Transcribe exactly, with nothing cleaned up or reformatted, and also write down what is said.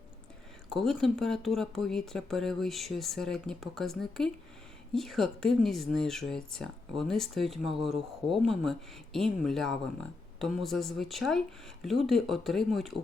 Коли температура повітря перевищує середні показники, їх активність знижується, вони стають малорухомими і млявими. Тому зазвичай люди отримують у